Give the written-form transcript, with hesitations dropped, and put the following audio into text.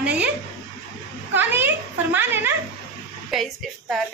है ये? कौन है ये? फरमान है ना? गाइस इफ्तार।